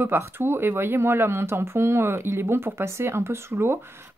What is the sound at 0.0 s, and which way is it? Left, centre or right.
Speech, right.